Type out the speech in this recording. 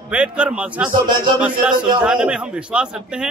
बैठकर मसला सुलझाने में हम विश्वास रखते हैं।